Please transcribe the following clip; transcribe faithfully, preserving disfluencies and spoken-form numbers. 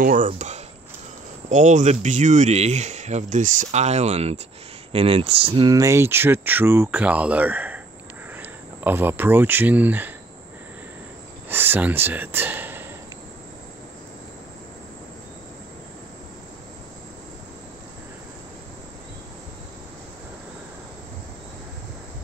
Absorb all the beauty of this island in its nature true color of approaching sunset.